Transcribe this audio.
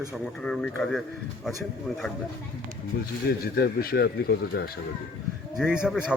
সংগঠনের উনি কাজে আছেন, উনি থাকবেন। বলছি যে জেতার বিষয়ে আপনি কতটা আশাবাদী? যে হিসাবে।